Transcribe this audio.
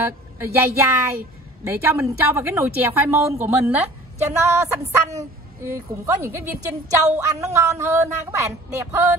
Dài dài để cho mình cho vào cái nồi chè khoai môn của mình á, cho nó xanh xanh, cũng có những cái viên trân châu ăn nó ngon hơn ha các bạn, đẹp hơn.